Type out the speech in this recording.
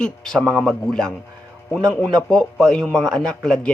Tip sa mga magulang. Unang-una po, pa yung mga anak, lagyan.